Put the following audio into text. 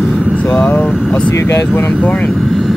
So I'll see you guys when I'm pouring.